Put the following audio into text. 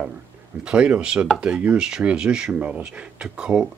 And Plato said that they used transition metals to coat